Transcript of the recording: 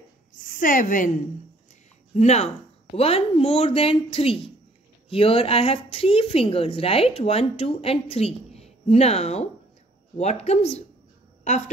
7. Now, 1 more than 3. Here I have 3 fingers, right? 1, 2 and 3. Now, what comes after?